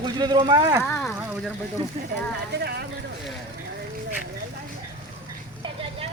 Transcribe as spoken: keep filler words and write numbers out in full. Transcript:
குளிச்சுட்டு வந்துருவோமா? கொஞ்சம் போயிட்டு வருவோம்.